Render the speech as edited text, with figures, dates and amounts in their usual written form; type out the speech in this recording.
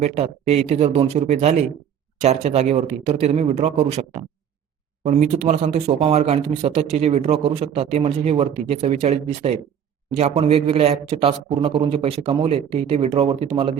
भेटतात, ते इथे जर 200 रुपये झाले चारच्या जागेवरती तर ते तुम्ही विड्रॉ करू शकता. पण मी तर तुम्हाला सांगतो सोपा मार्ग आणि तुम्ही सततचे जे विड्रॉ करू शकता ते म्हणजे हे वरती जे 44 दिसत आहेत, जे आपण वेगवेगळ्या ॲपचे टास्क पूर्ण करून जे पैसे कमवले ते इथे विड्रॉवरती तुम्हाला.